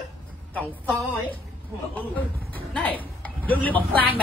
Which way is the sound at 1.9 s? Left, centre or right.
Centre.